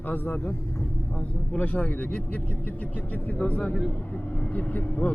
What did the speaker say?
Az daha dön. Az daha. Bulaşığa gidiyor. Git git git git git git git git. Az daha git git git git.